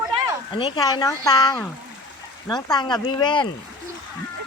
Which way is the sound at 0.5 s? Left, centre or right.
Centre.